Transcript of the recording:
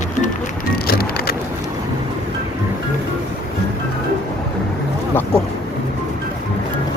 Nako.